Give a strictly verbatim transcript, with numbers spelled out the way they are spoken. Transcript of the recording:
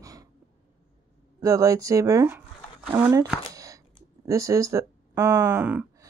The lightsaber I wanted. This is the um.